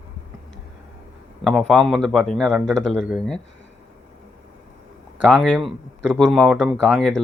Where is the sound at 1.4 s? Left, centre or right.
Centre.